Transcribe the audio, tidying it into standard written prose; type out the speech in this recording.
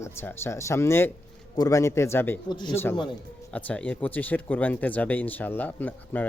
আচ্ছা, সামনে কোরবানিতে যাবে ইনশাআল্লাহ। আচ্ছা, এই 25-এর কোরবানিতে যাবে ইনশাআল্লাহ। আপনারা।